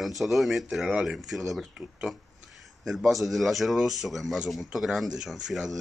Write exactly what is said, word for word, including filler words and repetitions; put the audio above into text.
Non so dove mettere, allora le infilo dappertutto. Nel vaso dell'acero rosso, che è un vaso molto grande, ci ho infilato.